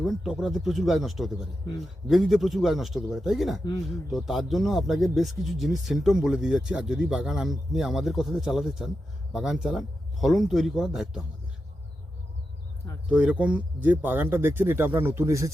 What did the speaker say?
টকরাতে প্রচুর গাছ নষ্ট হতে পারে, গেঁজিতে প্রচুর গাছ নষ্ট হতে পারে, তাই কি না? তো তার জন্য আপনাকে বেশ কিছু জিনিস সিমটম বলে দিয়ে যাচ্ছি। আর যদি বাগান আপনি আমাদের কথাতে চালাতে চান, বাগান চালান, ফলন তৈরি করার দায়িত্ব আমাদের। তো এরকম যে বাগানটা দেখছেন, এটা আমরা নতুন এসেছি।